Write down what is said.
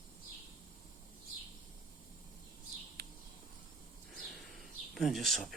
Bence sap.